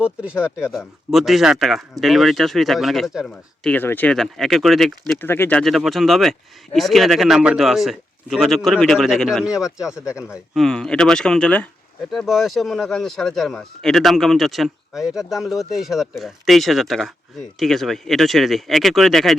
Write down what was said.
32,000 টাকা দাম। 32,000 টাকা, delivery charge free থাকবে নাকি? 4.5 মাস। ঠিক আছে ভাই, ছেড়ে দেন। এক এক করে দেখতে থাকি, যার যেটা পছন্দ হবে স্ক্রিনে দেখেন নাম্বার দেওয়া আছে, যোগাযোগ করে ভিডিও করে দেখে নেবেন। মেয়ে বাচ্চা আছে দেখেন ভাই। এটা বয়স কেমন চলে? এটার বয়সও মনে করেন যে 4.5 মাস। এটার দাম কেমন চাচ্ছেন? ভাই, এটার দাম নেবো 23,000 টাকা। 23,000 টাকা। জি। ঠিক আছে ভাই, এটাও ছেড়ে দিই, এক এক করে দেখাই।